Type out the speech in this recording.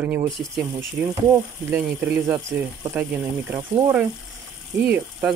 Корневой системы у черенков, для нейтрализации патогенной микрофлоры и